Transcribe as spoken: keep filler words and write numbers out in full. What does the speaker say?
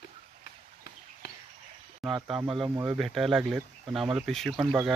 आता आम्हाला मुळं भेटायला लागलेत, पण आम्हाला पिशवी पण बघायला.